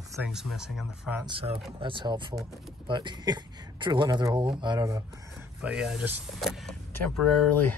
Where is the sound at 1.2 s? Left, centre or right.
Right.